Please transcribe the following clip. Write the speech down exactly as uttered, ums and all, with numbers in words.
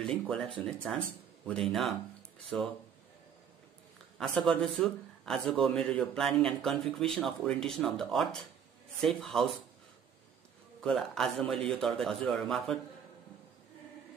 Building collapse हुने chance हुँदैन। सो आशा गर्दछु आजको मेरो यो planning and configuration of orientation of the earth safe हाउसको आज मैले यो तर्क हजुरहरू मार्फत।